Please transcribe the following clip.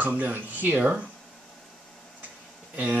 Come down here and